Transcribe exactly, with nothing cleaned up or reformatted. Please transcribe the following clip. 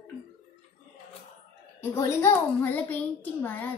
எனக்கு ஒழுங்கா முதல்ல பெயிண்டிங் வராது.